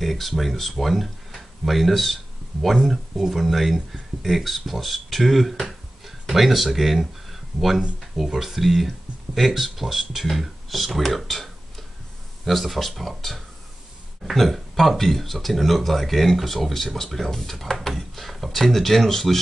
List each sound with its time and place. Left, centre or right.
0.0 s speech: centre
2.7 s speech: centre